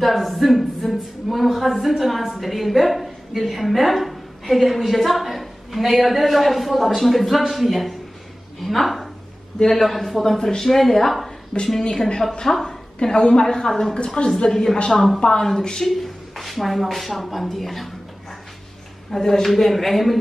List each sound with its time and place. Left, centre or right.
0.0 s a woman's voice: centre
10.2 s speech: centre
11.5 s a woman's voice: left
12.4 s speech: centre
13.0 s a woman's voice: left
13.7 s speech: centre
14.0 s a woman's voice: left
14.4 s speech: centre
14.9 s speech: centre
15.1 s a woman's voice: left
16.0 s speech: centre
19.1 s speech: centre